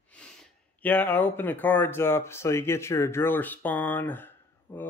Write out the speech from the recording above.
Yeah, I opened the cards up so you get your Driller Spawn.